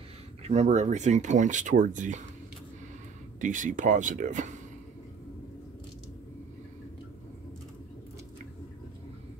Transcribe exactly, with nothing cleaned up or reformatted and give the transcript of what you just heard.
Remember, everything points towards the D C positive.